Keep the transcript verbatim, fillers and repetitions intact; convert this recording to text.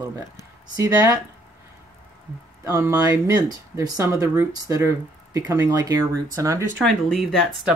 Little bit. See that? On my mint, there's some of the roots that are becoming like air roots, and I'm just trying to leave that stuff.